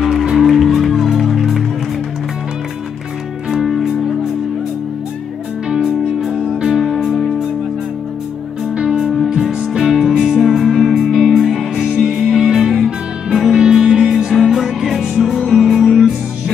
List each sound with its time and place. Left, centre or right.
0.0 s music: centre
3.4 s music: centre
5.7 s music: centre
6.2 s music: centre
7.1 s music: centre
8.7 s music: centre
9.0 s music: centre
9.3 s music: centre